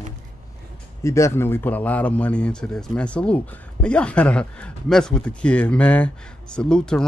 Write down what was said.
He definitely put a lot of money into this, man. Salute. Man, y'all better mess with the kid, man. Salute to